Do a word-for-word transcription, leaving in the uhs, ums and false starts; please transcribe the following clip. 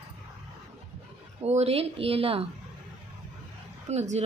ஓரேழு ஏழா? இப்போ ஜீரோ.